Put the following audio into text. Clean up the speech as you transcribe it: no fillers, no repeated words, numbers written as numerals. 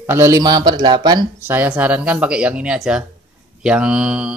Kalau 5/8 saya sarankan pakai yang ini aja, yang